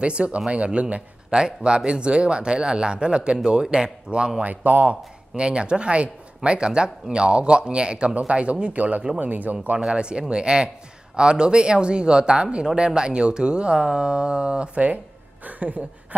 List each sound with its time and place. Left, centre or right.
0.0 s speech: right
4.4 s speech: right
4.8 s speech: right
9.8 s speech: right